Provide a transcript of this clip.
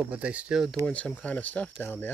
But they still doing some kind of stuff down there.